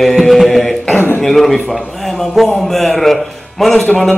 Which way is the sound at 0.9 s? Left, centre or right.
Left.